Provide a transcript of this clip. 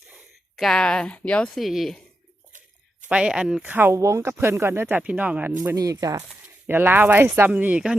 กะเดี๋ยวสิ ไปอันเข้าวงกับเพิ่นก่อนเด้อจ้ะพี่น้องอันมื้อนี้ก็เดี๋ยวลาไว้ซ้ำนี้ก่อน